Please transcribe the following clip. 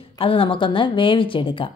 അത് നമുക്കൊന്ന് വേവിച്ചെടുക്കാം.